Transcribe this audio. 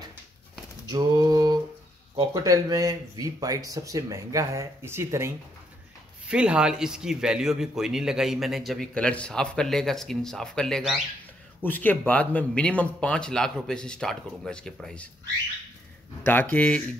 जो कॉकटेल में we पाइट सबसे महंगा है, इसी तरह ही फ़िलहाल इसकी वैल्यू अभी कोई नहीं लगाई मैंने। जब ये कलर साफ़ कर लेगा, स्किन साफ़ कर लेगा, उसके बाद मैं मिनिमम 5 लाख रुपए से स्टार्ट करूंगा इसके प्राइस, ताकि।